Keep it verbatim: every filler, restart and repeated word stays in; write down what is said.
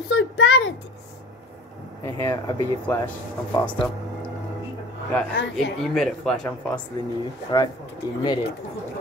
So bad at this. Hey, I beat you, Flash. I'm faster. Uh, you, you admit it, Flash. I'm faster than you. Right? You admit it.